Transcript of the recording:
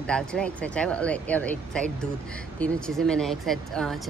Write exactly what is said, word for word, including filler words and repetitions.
दाल चढ़ा, एक साइड चाय और एक साइड दूध, तीनों चीज़ें मैंने एक साइड।